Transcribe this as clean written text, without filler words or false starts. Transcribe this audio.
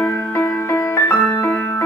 (no speech)